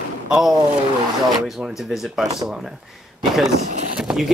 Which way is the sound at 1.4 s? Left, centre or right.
Centre.